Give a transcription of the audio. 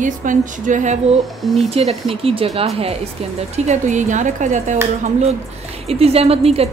ये स्पंज जो है वो नीचे रखने की जगह है इसके अंदर, ठीक है। तो ये यहाँ रखा जाता है और हम लोग इतनी ज़हमत नहीं करते।